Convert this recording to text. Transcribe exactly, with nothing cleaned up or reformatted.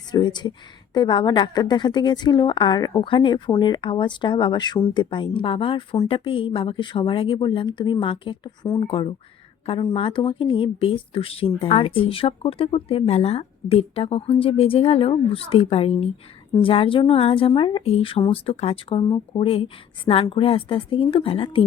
রয়েছে। তাই বাবা ডাক্তার দেখাতে গেছিল, আর ওখানে ফোনের আওয়াজটা বাবা শুনতে পায়নি। বাবা আর ফোনটা পেয়েই বাবাকে সবার আগে বললাম, তুমি মাকে একটা ফোন করো, কারণ মা তোমাকে নিয়ে বেশ দুশ্চিন্তায়। আর এইসব করতে করতে বেলা দেড়টা কখন যে বেজে গেল বুঝতেই পারিনি, যার জন্য আজ আমার এই সমস্ত কাজকর্ম করে স্নান করে আস্তে আস্তে কিন্তু বেলা তিন।